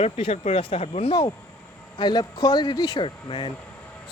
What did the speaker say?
T shirt পরে রাস্তায় হাঁটবো? No, I love quality T shirt, man.